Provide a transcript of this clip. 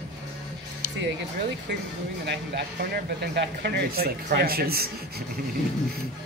See, like it's really clean moving the knife in that corner, but then that corner it's like crunches. Yeah.